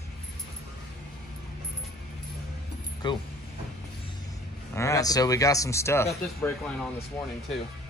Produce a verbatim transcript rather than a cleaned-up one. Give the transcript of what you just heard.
Cool. All right, so we got some stuff. Got this brake line on this morning too.